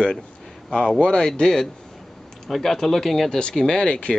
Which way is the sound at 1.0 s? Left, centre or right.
Left.